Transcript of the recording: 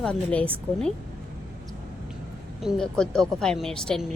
అందులో వేసుకొని ఇంకా ఒక 5 minutes 10 minutes.